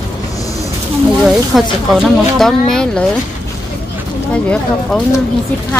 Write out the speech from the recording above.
Rồi họ chỉ có nó một tấm mé lỡ. Bây giờ họ có nó.